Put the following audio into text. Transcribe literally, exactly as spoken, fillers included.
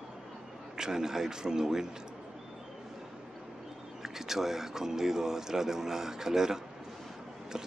Trying to hide from the wind. Aquí estoy escondido detrás de una escalera.